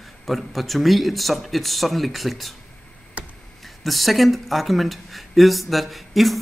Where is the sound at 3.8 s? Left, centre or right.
Centre.